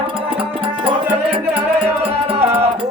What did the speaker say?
అమలారా.